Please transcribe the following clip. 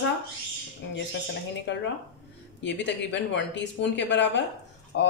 ये इसमें से नहीं निकल रहा, ये भी तकरीबन 1 टीस्पून के बराबर। और